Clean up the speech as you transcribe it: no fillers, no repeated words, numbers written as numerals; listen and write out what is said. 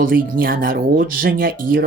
Коли дня народження.